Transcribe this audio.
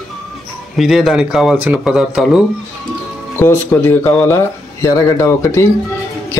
ఇదే దానికి కావాల్సిన పదార్థాలు. కోసు కొద్దిగా కావాలా, ఎర్రగడ్డ ఒకటి.